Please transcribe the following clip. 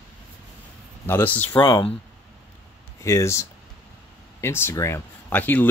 Now this is from his Instagram. Like, he